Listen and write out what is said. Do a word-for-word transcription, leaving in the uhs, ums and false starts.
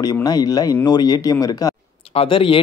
முடியும்னா இல்லை, இன்னொரு ஏடிஎம் இருக்குது. அதர்.